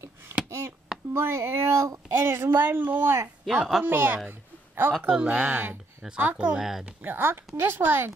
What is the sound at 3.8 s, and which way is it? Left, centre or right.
Speech, right.